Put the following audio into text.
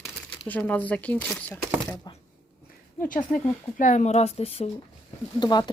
Вже в нас закінчився, треба. Ну, часник ми купляємо раз десь у 2-3.